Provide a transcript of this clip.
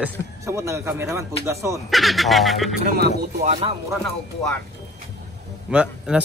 Samot nagkameraman pulgason. Pero mga puto ana, mura na og kuan. Ma,